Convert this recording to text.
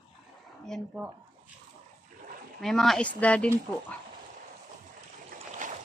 Ayan po. May mga isda din po.